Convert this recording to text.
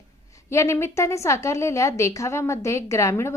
या निमित्ताने साकारलेल्या देखाव्यामध्ये ग्रामीण.